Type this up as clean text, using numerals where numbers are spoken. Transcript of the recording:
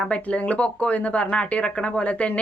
പറ്റില്ല, നിങ്ങൾ പൊക്കോ എന്ന് പറഞ്ഞ ആട്ടി ഇറക്കണ പോലെ തന്നെ.